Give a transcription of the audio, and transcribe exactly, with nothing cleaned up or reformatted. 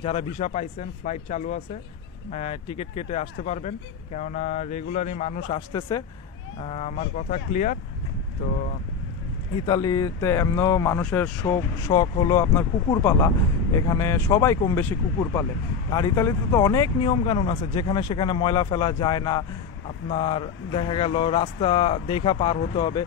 যারা ভিসা পাইছেন, ফ্লাইট চালু আছে, টিকিট কেটে আসতে পারবেন, কেননা রেগুলারই মানুষ আসতেছে। আমার কথা ক্লিয়ার। তো ইতালিতে এমনও মানুষের শোক শখ হলো আপনার কুকুর পালা, এখানে সবাই কম বেশি কুকুর পালে। আর ইতালিতে তো অনেক নিয়ম কানুন আছে, যেখানে সেখানে ময়লা ফেলা যায় না, আপনার দেখা গেল রাস্তা দেখা পার হতে হবে।